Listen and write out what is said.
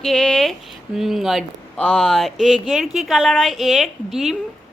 কে এগের কি কালার হয়? এগ, ডিম।